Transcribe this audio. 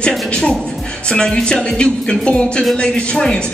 Tell the truth. So now you tell the youth, conform to the latest trends.